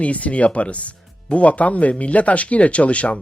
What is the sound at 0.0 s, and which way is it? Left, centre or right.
Speech, left.